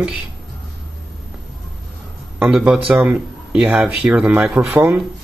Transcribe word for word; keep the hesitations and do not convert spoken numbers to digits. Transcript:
On the bottom you have here the microphone.